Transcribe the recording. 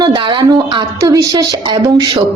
দাঁড়ানো আত্মবিশ্বাস এবং শক্তি।